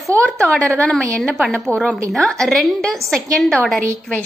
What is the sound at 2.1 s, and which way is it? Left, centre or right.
A woman's voice, centre.